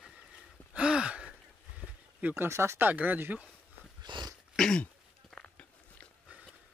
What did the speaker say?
E o cansaço tá grande, viu?